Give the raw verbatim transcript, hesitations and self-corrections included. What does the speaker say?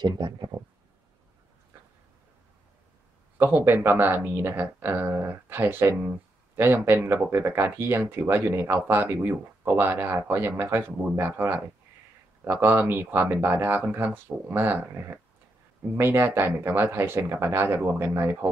ช่นกันครับผม ก็คงเป็นประมาณนี้นะฮะ Tizen ก็ยังเป็นระบบปฏิบัติการที่ยังถือว่าอยู่ใน Alpha Build อยู่ก็ว่าได้ เพราะยังไม่ค่อยสมบูรณ์แบบเท่าไหร่ แล้วก็มีความเป็น Bada ค่อนข้างสูงมากนะฮะ ไม่แน่ใจเหมือนกันว่า Tizen กับ Bada จะรวมกันไหมเพราะ